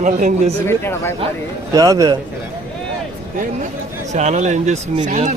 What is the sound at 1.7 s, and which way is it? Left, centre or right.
Speech, centre.